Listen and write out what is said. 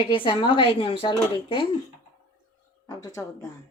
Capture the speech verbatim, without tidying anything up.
పెట్టేసాము. ఒక ఐదు నిమిషాలు ఉడికితే అప్పుడు చూద్దాం.